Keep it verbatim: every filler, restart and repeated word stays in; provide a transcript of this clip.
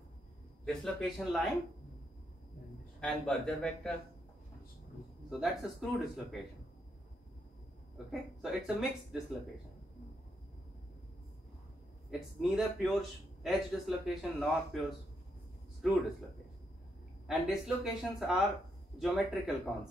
Dislocation line and Berger vector. So that's a screw dislocation. Okay, so it's a mixed dislocation. It's neither pure edge dislocation nor pure screw dislocation. And dislocations are geometrical concepts.